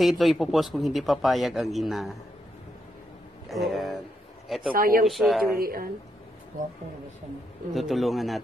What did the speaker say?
Ito ipopost kung hindi papayag ang ina. Ayan. Ito po Sayang si siya. Julian. Tutulungan natin.